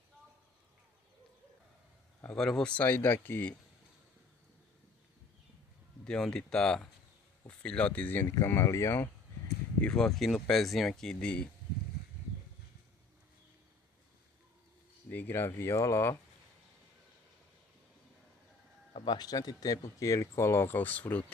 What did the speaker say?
Agora eu vou sair daqui de onde está o filhotezinho de camaleão e vou aqui no pezinho aqui de graviola, ó. Há bastante tempo que ele coloca os frutos.